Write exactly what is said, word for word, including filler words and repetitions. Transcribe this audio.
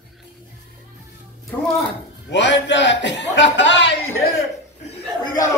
Come on. One dot. He hit her. We got a